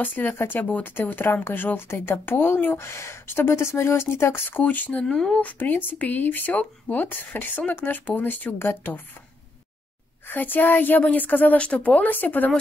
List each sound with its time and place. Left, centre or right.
0.0 s speech: left
0.7 s speech: left
0.9 s speech: left
2.8 s speech: left
4.5 s speech: left
5.0 s speech: centre
5.4 s speech: left
10.2 s speech: left
11.5 s speech: left